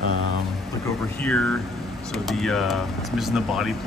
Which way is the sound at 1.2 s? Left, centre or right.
Centre.